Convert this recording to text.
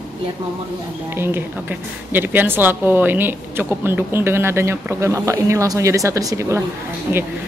Lihat nomornya ada. Inggih, oke. Jadi pian selaku ini cukup mendukung dengan adanya program apa ini langsung jadi satu di sini, Bu lah. Inggih.